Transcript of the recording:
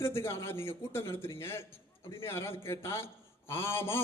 நீங்க கூட்டம் நடத்துறீங்க அப்படின்னு யாராவது கேட்டா ஆமா.